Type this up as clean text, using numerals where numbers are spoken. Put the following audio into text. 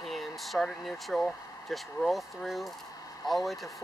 Start at neutral, just roll through all the way to